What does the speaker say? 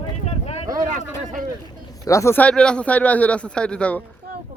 রাস্তা সাইড, রাস্তা সাইডে আসবে, রাস্তা সাইডে থাকো।